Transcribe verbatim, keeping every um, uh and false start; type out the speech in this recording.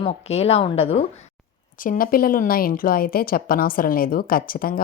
ఒకేలా ఉండదు. చిన్నపిల్లలు ఉన్న ఇంట్లో అయితే చెప్పనవసరం లేదు, ఖచ్చితంగా.